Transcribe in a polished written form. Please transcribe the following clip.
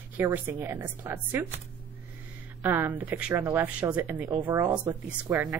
Here we're seeing it in this plaid suit. The picture on the left shows it in the overalls with the square neck.